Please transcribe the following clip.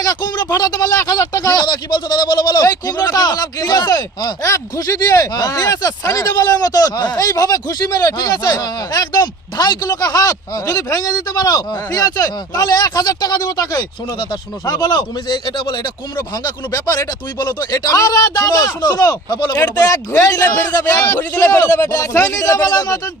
টাকা কুমড়ো ফাটাতে পারলে 1000 টাকা। কি দাদা, কি বলছো দাদা, বলো বলো। এই কুমড়োটা, ঠিক আছে, এক ঘুষি দিয়ে, ঠিক আছে, সানি দেওয়ালের মতন এইভাবে ঘুষি মেরে, ঠিক আছে, একদম 2.5 কিলো কা হাত যদি ভেঙে দিতে পারো, ঠিক আছে, তাহলে 1000 টাকা দেবো তাকে। শোনো দাদা, শোনো। হ্যাঁ, বলো। তুমি যে এটা বলো, এটা কুমড়ো ভাঙা কোনো ব্যাপার এটা? তুই বলো তো এটা। আরে দাদা, শোনো, শোনো। হ্যাঁ, বলো বলো। এটা এক ঘুষি দিলে ফেটে যাবে, এক ঘুষি দিলে ফেটে যাবে, এটা এক ঘুষি দিলে ফেটে সানি দেওয়ালের যাবে। মতন।